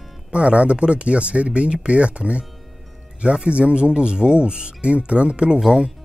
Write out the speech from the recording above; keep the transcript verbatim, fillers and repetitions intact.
Parada por aqui, a série bem de perto, né? Já fizemos um dos voos entrando pelo vão.